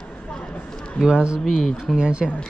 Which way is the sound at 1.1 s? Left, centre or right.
Right.